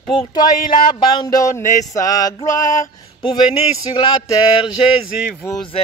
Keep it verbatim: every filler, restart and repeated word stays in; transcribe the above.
Pour toi, il a abandonné sa gloire pour venir sur la terre. Jésus vous aime.